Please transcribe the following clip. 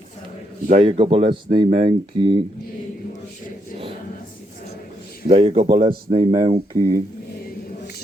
Dla Jego bolesnej męki. Dla Jego bolesnej męki.